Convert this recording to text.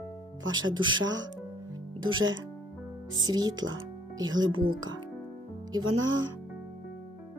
Ваша душа дуже світла і глибока, і вона